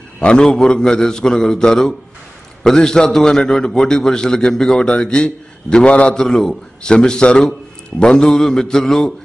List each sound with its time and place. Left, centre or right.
0.2 s a man's voice: centre
6.1 s a man's voice: centre